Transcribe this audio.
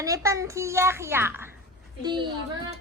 อันนี้เป็นที่แยกขยะ ดีมาก